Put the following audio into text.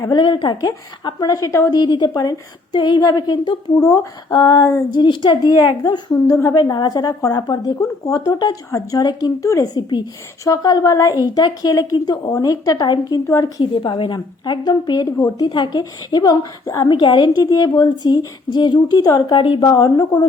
Available থাকে, আপনারা সেটাও দিয়ে দিতে পারেন। তো এইভাবে কিন্তু পুরো জিনিসটা দিয়ে একদম সুন্দরভাবে নাড়াচাড়া করার পর দেখুন কতটা ঝরঝরে কিন্তু রেসিপি। সকালবেলা এইটা খেলে কিন্তু অনেকটা টাইম কিন্তু আর খিদে পাবে না, একদম পেট ভর্তি থাকে। এবং আমি গ্যারেন্টি দিয়ে বলছি যে রুটি তরকারি বা অন্য কোনো